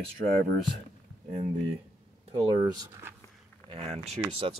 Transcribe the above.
Drivers in the pillars and two sets.